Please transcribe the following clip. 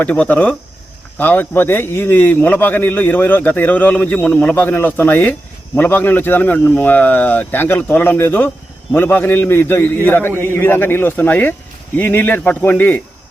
పట్టిపోతారు. కాకపోతే ఈ ములపాక నీళ్లు గత 20 రోజుల నుంచి ములపాక నీళ్ళు వస్తున్నాయి. ములపాక నీళ్ళు వచ్చేదాన్ని మేము ట్యాంకర్లు తోలడం లేదు. ములపాక నీళ్ళు ఈ విధంగా నీళ్ళు వస్తున్నాయి. ఈ నీళ్ళే పట్టుకోండి.